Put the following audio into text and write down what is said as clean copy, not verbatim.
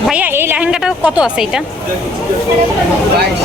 ভাইয়া, এই লেহেঙ্গাটা কত আছে এটা?